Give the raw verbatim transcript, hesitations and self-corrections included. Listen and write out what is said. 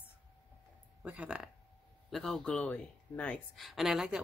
Look at that. Look how glowy. Nice. And I like that.